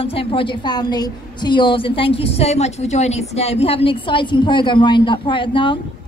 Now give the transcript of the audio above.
Content Project family to yours, and thank you so much for joining us today. We have an exciting program lined up right now.